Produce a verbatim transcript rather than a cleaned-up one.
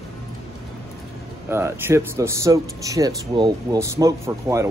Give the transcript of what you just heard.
Uh, chips, those soaked chips will, will smoke for quite a